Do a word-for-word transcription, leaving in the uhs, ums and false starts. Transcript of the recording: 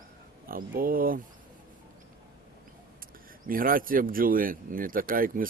Або міграція бджоли не така, як ми.